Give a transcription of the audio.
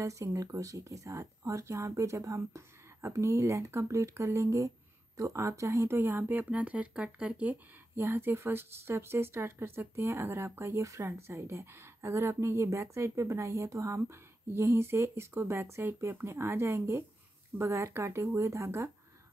Single crochet के साथ। और यहाँ पे जब हम अपनी लेंथ कंप्लीट कर लेंगे तो आप चाहें तो यहाँ पे अपना थ्रेड कट करके यहाँ से फर्स्ट स्टेप से स्टार्ट कर सकते हैं अगर आपका ये फ्रंट साइड है। अगर आपने ये बैक साइड पे बनाई है तो हम यहीं से इसको बैक साइड पे अपने आ जाएंगे बगैर काटे हुए धागा।